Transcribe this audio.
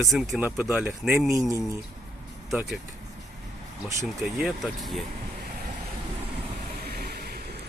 Резинки на педалях не міняні, так як машинка є, так є.